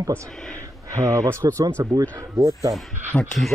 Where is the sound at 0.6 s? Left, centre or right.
Right.